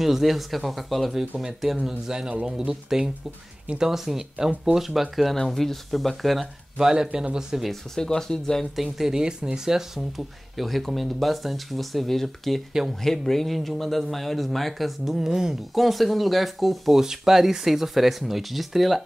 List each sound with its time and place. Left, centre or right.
0.0 s speech: centre
6.8 s speech: centre
7.9 s speech: centre
8.7 s speech: centre
9.1 s speech: right
9.8 s speech: centre